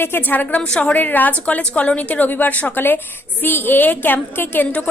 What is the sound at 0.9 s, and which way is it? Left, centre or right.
A woman's voice, left.